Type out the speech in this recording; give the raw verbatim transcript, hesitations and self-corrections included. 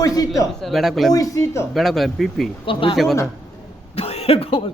কইছি তো। বেড়া করলাম। কইছি তো। বেড়া করলাম পিপি বুঝছে কথা।